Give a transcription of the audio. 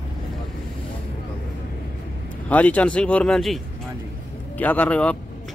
हाँ जी चंद सिंह फोरमैन जी। हाँ जी। क्या कर रहे हो आप?